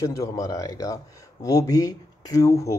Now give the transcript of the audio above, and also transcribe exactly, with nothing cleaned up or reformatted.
जो हमारा आएगा वो भी ट्रू होगा।